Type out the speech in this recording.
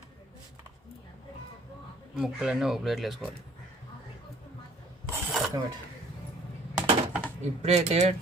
ముక్కలన్నీ ఒక ప్లేట్లో వేసుకోవాలి. పక్కన పెట్టి ఇప్పుడైతే.